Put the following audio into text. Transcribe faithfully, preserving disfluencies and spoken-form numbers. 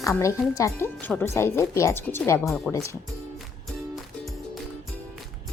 আমরা এখানে চারটে ছোট সাইজের পেঁয়াজ কুচি ব্যবহার করেছি।